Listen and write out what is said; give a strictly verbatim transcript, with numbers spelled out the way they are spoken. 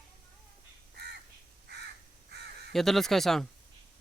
येतलंच काय सांग.